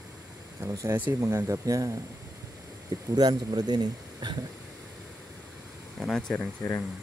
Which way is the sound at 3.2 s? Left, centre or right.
Right.